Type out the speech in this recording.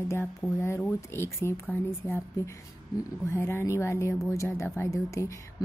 आपको हो जाए। रोज़ एक सेब खाने से आपके हैरानी वाले बहुत ज़्यादा फ़ायदे होते हैं।